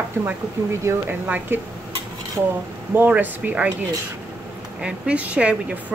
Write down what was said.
To my cooking video and like it for more recipe ideas, and please share with your friends.